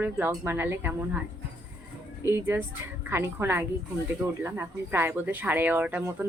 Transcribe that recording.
Blog বানালে কেমন হয়। এই জাস্ট খানিকক্ষণ আগেই ঘুম থেকে উঠলাম, এখন প্রায় বোধহয় 11:30টার মতন।